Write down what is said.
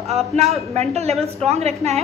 अपना mental level strong रखना है।